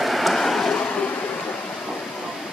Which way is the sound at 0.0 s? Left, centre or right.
Centre.